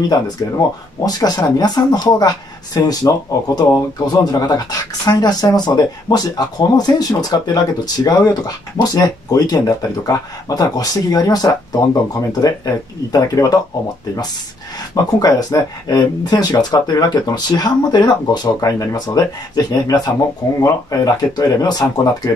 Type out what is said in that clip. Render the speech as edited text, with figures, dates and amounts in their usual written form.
みたんですけれども、もしかしたら皆さんの方が選手のことをご存知の方がたくさんいらっしゃいますので、もし、あ、この選手の使っているラケット違うよとか、もしね、ご意見だったりとか、またはご指摘がありましたら、どんどんコメントでいただければと思っています。今回はですね、選手が使っているラケットの市販モデルのご紹介になりますので、ぜひね、皆さんも今後のラケット選びの参考になってくれる。